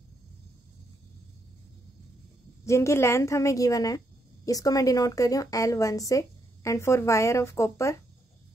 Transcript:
जिनकी लेंथ हमें गिवन है, इसको मैं डिनोट कर रही हूँ L1 से, and for wire of copper.